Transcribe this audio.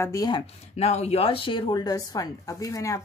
दिया है। Now your share holders fund, अभी मैंने आपको